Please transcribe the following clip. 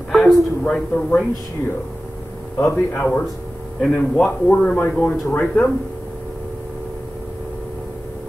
Asked to write the ratio of the hours, and in what order am I going to write them?